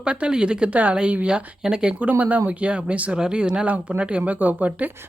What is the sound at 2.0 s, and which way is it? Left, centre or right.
Speech, right.